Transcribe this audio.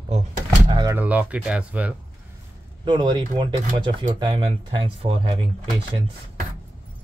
Oh, I gotta lock it as well. Don't worry, it won't take much of your time, and thanks for having patience.